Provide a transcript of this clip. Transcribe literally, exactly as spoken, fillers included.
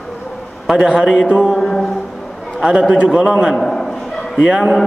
Pada hari itu ada tujuh golongan yang